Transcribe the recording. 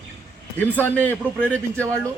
హింసాన్ని ఎప్పుడు ప్రేరేపించేవాళ్ళు.